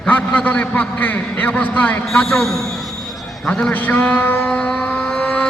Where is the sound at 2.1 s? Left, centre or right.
Centre.